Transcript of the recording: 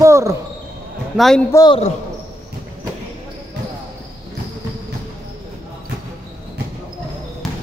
4. 9-4.